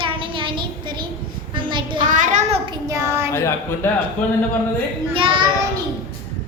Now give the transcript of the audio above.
ആണ് ഞാൻ ഇത്രയും നന്നായിട്ട്. ആരാ നോക്കി? ഞാൻ. അക്കുവിന്റെ അക്കു തന്നെ പറഞ്ഞത്. ഞാന്.